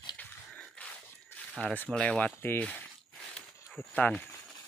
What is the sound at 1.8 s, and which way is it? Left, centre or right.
Speech, centre.